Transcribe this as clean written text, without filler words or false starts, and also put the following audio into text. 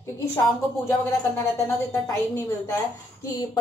क्योंकि शाम को पूजा वगैरह करना रहता है ना, तो इतना टाइम नहीं मिलता है कि।